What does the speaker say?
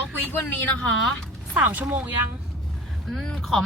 Week วันนี้นะคะ 3 ชั่วโมงยัง อืมขอ